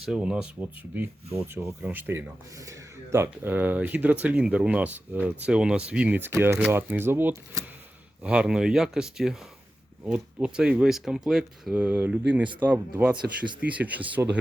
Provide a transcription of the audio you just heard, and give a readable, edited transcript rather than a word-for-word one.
Це у нас от сюди до цього кронштейна. Так, гідроциліндр у нас, це у нас Вінницький агрегатний завод гарної якості. От, оцей весь комплект людини став 26 600 гривень.